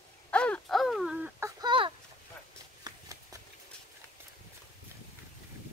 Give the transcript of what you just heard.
Apa.